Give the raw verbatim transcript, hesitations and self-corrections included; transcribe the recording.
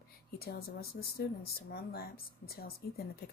He tells the rest of the students to run laps and tells Ethan to pick